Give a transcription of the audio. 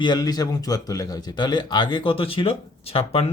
42 এবং 74 লেখা হয়েছে। তাহলে আগে কত ছিল? 56।